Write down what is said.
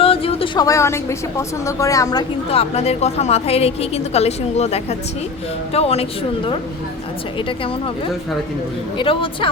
যেহেতু সবাই অনেক বেশি পছন্দ করে, আমরা কিন্তু আপনাদের কথা মাথায় রেখেই কিন্তু কালেকশনগুলো দেখাচ্ছি। এটাও অনেক সুন্দর। আচ্ছা, এটা কেমন হবে? এটাও 3.5 ভরি। এটাও হচ্ছে।